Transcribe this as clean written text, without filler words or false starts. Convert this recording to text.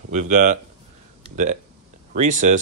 We've got the recess.